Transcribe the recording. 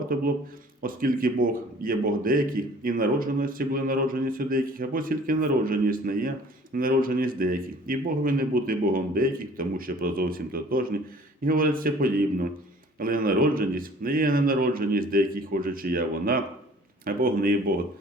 Було б, оскільки Бог є Бог деяких, і народженості були народженістю деяких, або тільки народженість не є народженість деяких, і Богові не бути Богом деяких, тому що про зовсім тотожні, і говориться подібно. Але народженість не є ненародженість деяких, отже, чия вона, а Бог не є Бог.